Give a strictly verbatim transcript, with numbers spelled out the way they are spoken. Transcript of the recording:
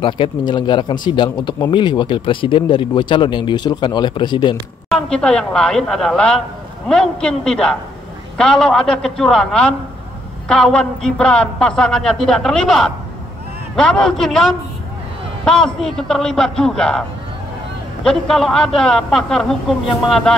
Rakyat menyelenggarakan sidang untuk memilih wakil presiden dari dua calon yang diusulkan oleh presiden. Kita yang lain adalah mungkin tidak. Kalau ada kecurangan, kawan Gibran pasangannya tidak terlibat. Nggak mungkin kan? Pasti terlibat juga. Jadi kalau ada pakar hukum yang mengatakan